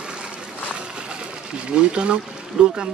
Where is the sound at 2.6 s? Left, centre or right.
Right.